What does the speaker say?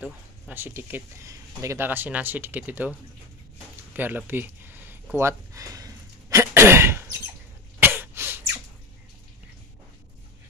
Tuh masih dikit, nanti kita kasih nasi dikit itu biar lebih kuat.